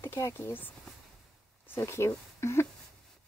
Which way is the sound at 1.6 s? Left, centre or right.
Left.